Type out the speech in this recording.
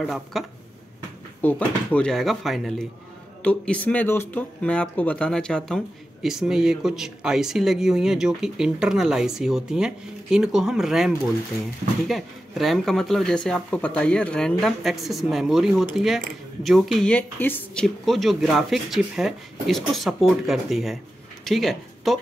आपका ओपन हो जाएगा फाइनली। तो इसमें दोस्तों मैं आपको बताना चाहता हूँ, इसमें ये कुछ आईसी लगी हुई हैं जो कि इंटरनल आईसी होती हैं, इनको हम रैम बोलते हैं, ठीक है। रैम का मतलब जैसे आपको पता ही है, random access memory होती है, जो कि ये इस चिप को, जो ग्राफिक चिप है, इसको सपोर्ट करती है, ठीक है। तो